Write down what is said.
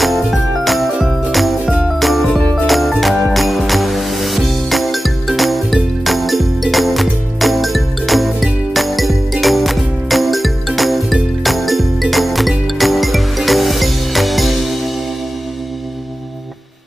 (no speech)